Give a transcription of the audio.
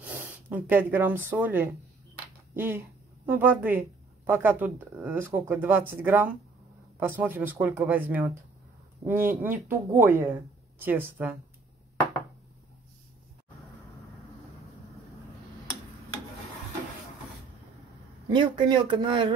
5 грамм соли и, ну, воды. Пока тут сколько, 20 грамм. Посмотрим, сколько возьмет. Не тугое тесто. Мелко-мелко.